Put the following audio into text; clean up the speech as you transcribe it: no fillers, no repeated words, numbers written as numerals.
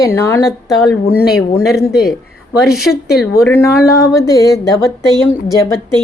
நாணத்தால் உன்னை உணர்ந்து வருஷத்தில் ஒரு நாளாவது தவத்தையும் ஜபத்தையும்.